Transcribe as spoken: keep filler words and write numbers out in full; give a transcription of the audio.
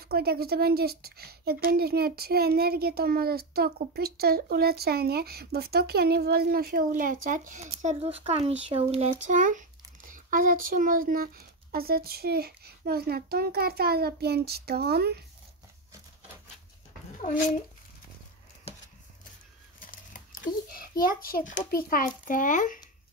Przykład jak zdobędziesz, jak będziesz miał trzy energie, to możesz to kupić, to jest uleczenie, bo w Tokio nie wolno się uleczać, serduszkami się ulecza. A za trzy można, a za trzy można tą kartę, a za pięć tą. One... I jak się kupi kartę,